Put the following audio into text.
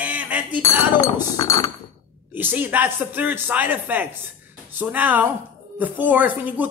Empty bottles. You see, that's the third side effect. So now, the fourth, when you go